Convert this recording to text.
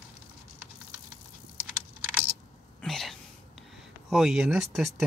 Miren. Hoy en este.